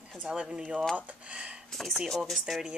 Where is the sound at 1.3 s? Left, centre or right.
Right.